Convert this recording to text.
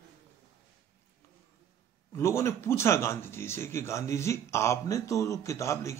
लोगों ने पूछा गांधी जी से कि गांधी जी, आपने तो जो किताब लिखी।